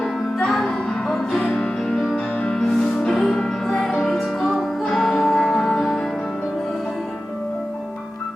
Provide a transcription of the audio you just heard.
Та не один, мій лебідь коханий.